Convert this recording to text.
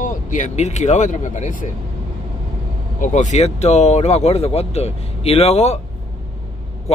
10.000 kilómetros, me parece. O con 100, no me acuerdo cuántos. Y luego,